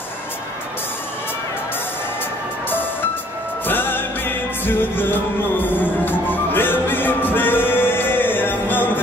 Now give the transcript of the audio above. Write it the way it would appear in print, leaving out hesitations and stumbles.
Fly me to the moon, let me play among the